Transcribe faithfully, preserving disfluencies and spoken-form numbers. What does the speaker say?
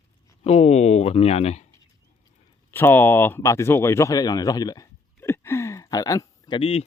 โอ้แบบเมียนี่ชอบาติโซก็รอให้ได้อย่างนี้รออยู่เลยหายอันก็ดี.